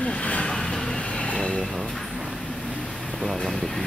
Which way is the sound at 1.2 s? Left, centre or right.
Left.